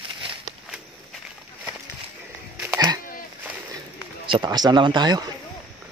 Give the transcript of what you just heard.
Sa taas na naman tayo.